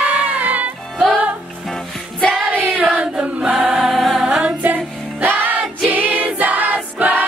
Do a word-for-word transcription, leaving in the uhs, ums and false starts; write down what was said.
Go tell it on the mountain that Jesus Christ.